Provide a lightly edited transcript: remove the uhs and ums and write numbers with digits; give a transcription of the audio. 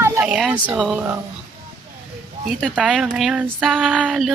Ayan, so dito tayo ngayon sa